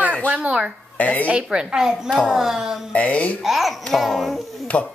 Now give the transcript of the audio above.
One more. That's apron. Pon. A pon. P.